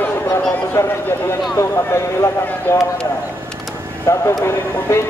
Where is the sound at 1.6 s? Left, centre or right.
Left.